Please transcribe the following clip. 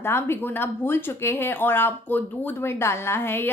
बादाम भिगोना भूल चुके हैं और आपको दूध में डालना है।